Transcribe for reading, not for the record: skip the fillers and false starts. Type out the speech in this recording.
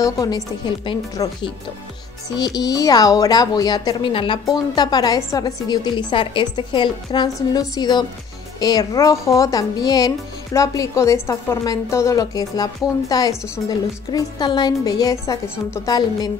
Con este gel pen rojito. Sí, y ahora voy a terminar la punta. Para esto decidí utilizar este gel translúcido rojo. También lo aplico de esta forma en todo lo que es la punta. Estos son de Luz Crystalline Belleza, que son totalmente